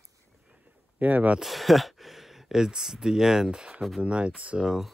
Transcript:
Yeah, but it's the end of the night, so.